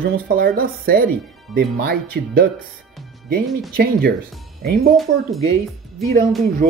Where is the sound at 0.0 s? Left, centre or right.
Right.